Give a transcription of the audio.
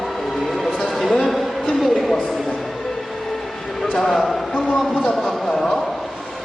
우리 사진팀은 팀복을 입고 왔습니다. 자, 평범한 포즈 한번 가볼까요?